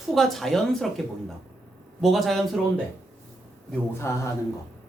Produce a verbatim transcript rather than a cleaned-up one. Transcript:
to가 자연스럽게 보인다고. 뭐가 자연스러운데? 묘사하는 거.